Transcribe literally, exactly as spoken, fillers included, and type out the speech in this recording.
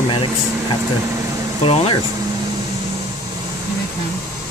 Paramedics have to put on theirs. Here they come.